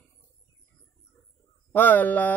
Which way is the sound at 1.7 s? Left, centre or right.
Left.